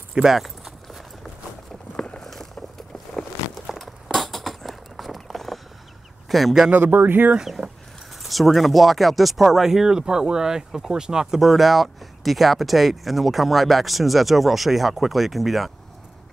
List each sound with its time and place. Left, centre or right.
0.1 s speech: centre
2.0 s a sound: centre
3.2 s a sound: centre
6.2 s a man's voice: centre
6.7 s speech: right
7.3 s speech: centre